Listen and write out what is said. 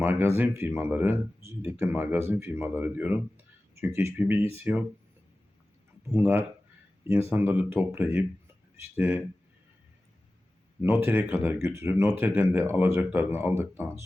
Magazin firmaları, özellikle magazin firmaları diyorum. Çünkü hiçbir bilgisi yok. Bunlar insanları toplayıp işte notere kadar götürüp noterden de alacaklarını aldıktan